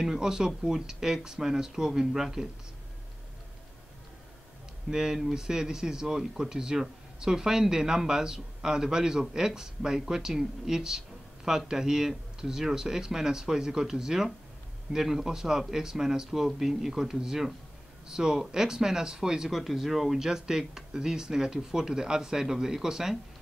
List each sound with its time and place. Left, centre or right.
0.0 s speech: centre
4.9 s speech: centre
19.5 s speech: centre